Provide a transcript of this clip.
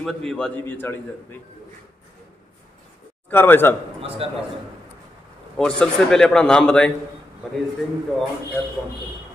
कीमत भी वाजिब है 40,000 रुपये। नमस्कार भाई साहब। नमस्कार भाई साहब। और सबसे पहले अपना नाम बताएं। मनीष सिंह चौहान।